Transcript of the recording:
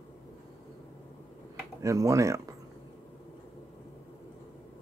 And 1 amp.